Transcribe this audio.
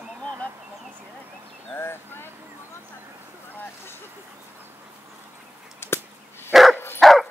Maman, là, pour maman, c'est raide. Ouais. Ouais, pour maman, c'est un peu chaud. Ouais.